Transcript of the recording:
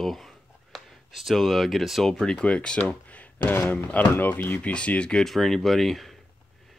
Still get it sold pretty quick. So I don't know if a UPC is good for anybody.